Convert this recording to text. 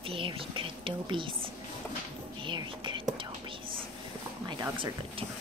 Very good dobies. Very good dobies. My dogs are good too.